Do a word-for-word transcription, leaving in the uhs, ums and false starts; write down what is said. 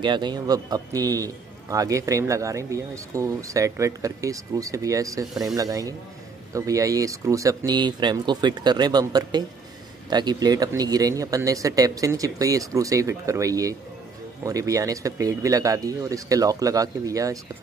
आ गई हैं, अब अपनी आगे फ्रेम लगा रहे हैं भैया, इसको सेट वेट करके स्क्रू से भैया इससे फ्रेम लगाएंगे। तो भैया ये स्क्रू से अपनी फ्रेम को फिट कर रहे हैं बम्पर पे, ताकि प्लेट अपनी गिरे नहीं। अपन ने इससे टैप से नहीं चिपकाई, स्क्रू से ही फिट करवाई है। और ये भैया ने इस पर प्लेट भी लगा दी है और इसके लॉक लगा के भैया इसके।